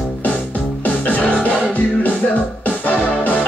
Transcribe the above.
I just want you to know.